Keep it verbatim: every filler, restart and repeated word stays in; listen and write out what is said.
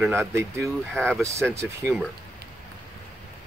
Or not, they do have a sense of humor.